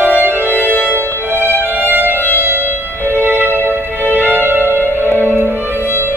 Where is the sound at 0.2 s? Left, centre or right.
Right.